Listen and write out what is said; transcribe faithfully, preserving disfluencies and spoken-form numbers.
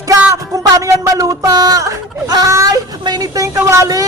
Ka kung paano yan maluto. Ay, mainit na yung kawali.